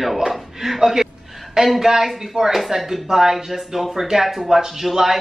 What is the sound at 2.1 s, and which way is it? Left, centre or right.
Speech, centre.